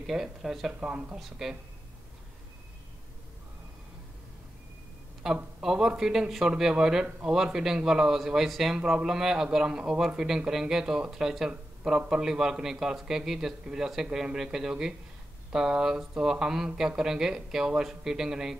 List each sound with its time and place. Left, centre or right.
0.0 s speech: centre
0.7 s a man's voice: centre
5.2 s a man's voice: centre